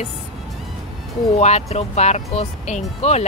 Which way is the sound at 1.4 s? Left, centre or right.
Left.